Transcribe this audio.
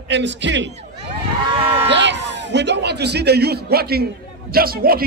And skilled. Yes. We don't want to see the youth working, just walking.